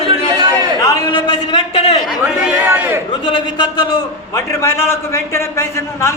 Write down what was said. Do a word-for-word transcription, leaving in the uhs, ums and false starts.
నాలుగు వేల పెన్షన్ వెంటనే. వృద్ధుల, వితంతులు, ఒంటరి మహిళలకు వెంటనే పెన్షన్ నాలుగు.